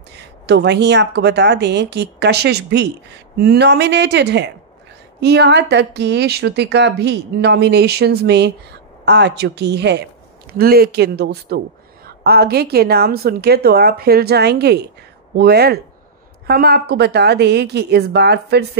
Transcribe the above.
तो वहीं आपको बता दें कि कशिश भी नॉमिनेटेड है, यहां तक कि श्रुतिका भी नॉमिनेशंस में आ चुकी है। लेकिन दोस्तों, आगे के नाम सुन के तो आप हिल जाएंगे। हम आपको बता दें कि इस बार फिर से।